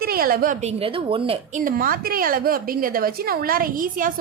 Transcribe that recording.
அளவு அப்படிங்கிறது 1. இந்த மாத்திரை அளவு அப்படிங்கிறத வச்சு நான் உள்ளார ஈஸியாக